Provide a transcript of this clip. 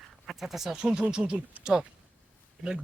আচ্ছা আচ্ছা আচ্ছা, শুন শুন শুন শুন, চল।